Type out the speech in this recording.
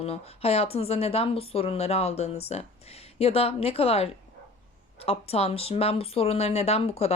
Hayatınıza neden bu sorunları aldığınızı ya da ne kadar aptalmışım, ben bu sorunları neden bu kadar